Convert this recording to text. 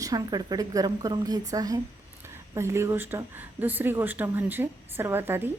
छान कडकडीत गरम करून घ्यायचं आहे, पहिली गोष्ट. दुसरी गोष्ट म्हणजे सर्वात आधी.